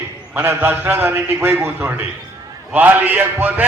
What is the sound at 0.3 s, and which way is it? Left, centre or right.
A man's voice, right.